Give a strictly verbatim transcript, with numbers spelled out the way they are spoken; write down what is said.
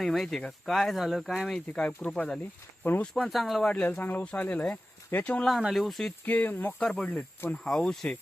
नाही माहिती आहे का काय झालं काय माहिती, काय कृपा झाली, पण ऊस पण चांगला वाढलेला, चांगला ऊस आलेला आहे. याच्याहून लहान आले ऊस इतके मोक्कार पडलेत, पण हा ऊस आहे.